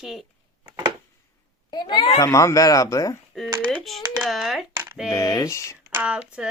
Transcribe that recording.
2, Tamam, ver ablaya. 3, 4, 5, 5. 6.